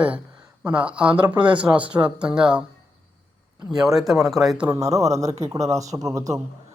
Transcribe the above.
మన ఆంధ్రప్రదేశ్ రాష్ట్ర వ్యాప్తంగా ఎవరైతే మనకు రైతులు ఉన్నారో వారందరికీ కూడా రాష్ట్ర ప్రభుత్వం.